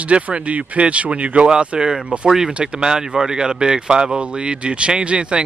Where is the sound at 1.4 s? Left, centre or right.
Right.